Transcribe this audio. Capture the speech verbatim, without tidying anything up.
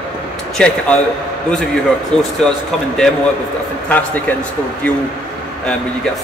Check it out. Those of you who are close to us, come and demo it. We've got a fantastic in-store deal um, where you get a